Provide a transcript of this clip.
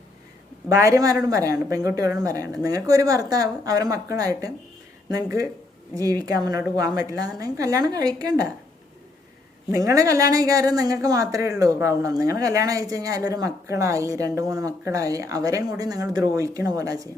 ഭാര്യമാരോടും പറയാനുണ്ട്, പെൺകുട്ടികളോടും പറയാനുണ്ട്, നിങ്ങൾക്കൊരു ഭർത്താവ് അവരെ മക്കളായിട്ട് നിങ്ങൾക്ക് ജീവിക്കാൻ മുന്നോട്ട് പോകാൻ പറ്റില്ല എന്നുണ്ടെങ്കിൽ കല്യാണം കഴിക്കണ്ട. നിങ്ങൾ കല്യാണം കഴിക്കാറ് നിങ്ങൾക്ക് മാത്രമേ ഉള്ളൂ പ്രോബ്ലം. നിങ്ങൾ കല്യാണം കഴിച്ച് കഴിഞ്ഞാൽ അതിലൊരു മക്കളായി, 2-3 മക്കളായി, അവരെയും കൂടി നിങ്ങൾ ദ്രോഹിക്കണ പോലെ ചെയ്യണം.